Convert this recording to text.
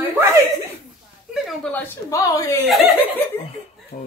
Right. They gonna be like, she bald head.